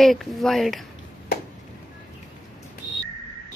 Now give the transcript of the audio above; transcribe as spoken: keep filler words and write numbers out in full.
एक वाइड।